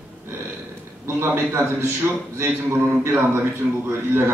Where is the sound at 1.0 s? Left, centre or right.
Right.